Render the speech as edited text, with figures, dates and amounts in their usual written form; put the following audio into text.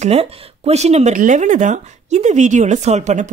Question number 11 தான் இந்த வீடியோவில் சால்வ் பண்ண.